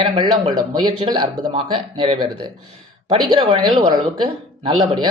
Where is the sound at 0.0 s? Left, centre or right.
Right.